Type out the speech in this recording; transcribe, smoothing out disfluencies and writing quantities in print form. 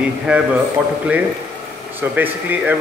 We have an autoclave. So basically